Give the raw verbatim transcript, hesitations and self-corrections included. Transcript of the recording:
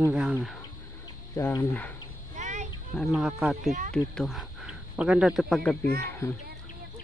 Yan. Yan. May mga cottage dito. Maganda ito pag gabi.